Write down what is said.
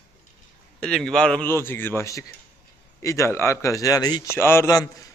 Dediğim gibi ahırımız 18 başlık. İdeal arkadaşlar. Yani hiç ahırdan.